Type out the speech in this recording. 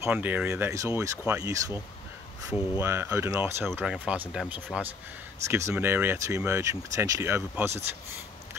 Pond area that is always quite useful for Odonata or dragonflies and damselflies. This gives them an area to emerge and potentially oviposit.